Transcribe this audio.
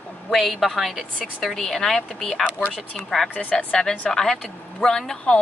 way behind at 6:30 and I have to be at worship team practice at 7, so I have to run home.